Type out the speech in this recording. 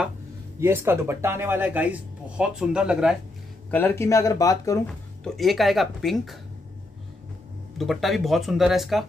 ये इसका दुपट्टा आने वाला है गाइस, बहुत सुंदर लग रहा है। कलर की मैं अगर बात करूं तो एक आएगा पिंक, दुपट्टा भी बहुत सुंदर है इसका।